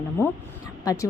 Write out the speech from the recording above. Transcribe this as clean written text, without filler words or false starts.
మనము పచ్చి.